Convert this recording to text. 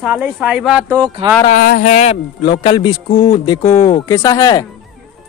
साले साहिबा तो खा रहा है लोकल बिस्कुट, देखो कैसा है।